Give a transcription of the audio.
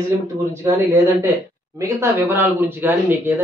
Limit గురించి కానీ లేదంటే మిగతా వివరాల గురించి కానీ మీకు ఏదైనా.